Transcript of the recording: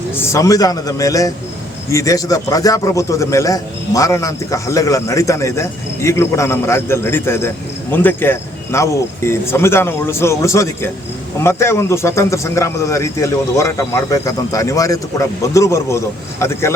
ಸಂವಿಧಾನದ ಮೇಲೆ, ಈ ದೇಶದ ಪ್ರಜಾಪ್ರಭುತ್ವದ ಮೇಲೆ ಮಾರಣಾಂತಿಕ ಹಲ್ಲೆಗಳ ನಡೀತಾನೆ ಇದೆ. ಈಗಲೂ ಕೂಡ ನಮ್ಮ ರಾಜ್ಯದಲ್ಲಿ ನಡೀತಾ ಇದೆ. ಮುಂದಕ್ಕೆ ನಾವು ಈ ಸಂವಿಧಾನ ಉಳಿಸೋದಕ್ಕೆ ಮತ್ತೆ ಒಂದು ಸ್ವತಂತ್ರ ಸಂಗ್ರಾಮದ ರೀತಿಯಲ್ಲಿ ಒಂದು ಹೋರಾಟ ಮಾಡಬೇಕಾದಂಥ ಅನಿವಾರ್ಯತೆ ಕೂಡ ಬಂದರೂ ಬರ್ಬೋದು. ಅದಕ್ಕೆಲ್ಲ.